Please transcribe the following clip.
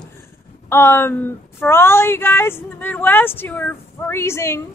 For all you guys in the Midwest who are freezing.